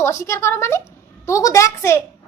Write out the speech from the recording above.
অস্বীকার করো মানে? তোকে দেখছে।